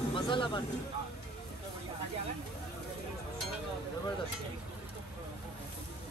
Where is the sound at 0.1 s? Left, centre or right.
Centre.